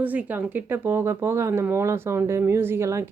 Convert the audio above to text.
Music அங்கிட்ட போக போக அந்த மோளம் சவுண்டு மியூசிக்கெல்லாம்.